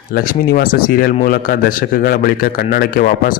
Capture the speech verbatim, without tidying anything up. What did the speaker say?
ಲಕ್ಷ್ಮೀ ನಿವಾಸ ಸೀರಿಯಲ್ ಮೂಲಕ ದಶಕಗಳ ಬಳಿಕ ಕನ್ನಡಕ್ಕೆ ವಾಪಸ್.